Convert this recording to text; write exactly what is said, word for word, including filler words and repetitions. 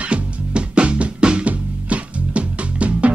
(no speech)